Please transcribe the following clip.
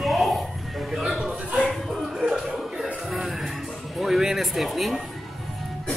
Muy bien este Flynn.